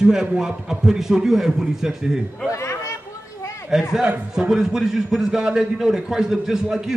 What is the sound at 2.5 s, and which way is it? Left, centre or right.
Chatter, left.